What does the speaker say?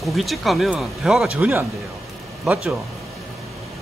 고깃집 가면 대화가 전혀 안 돼요. 맞죠?